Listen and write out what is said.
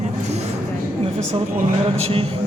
Nefes alıp oyunlara bir şey.